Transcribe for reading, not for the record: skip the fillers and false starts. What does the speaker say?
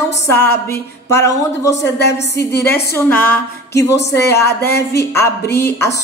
Não sabe para onde você deve se direcionar, que você deve abrir a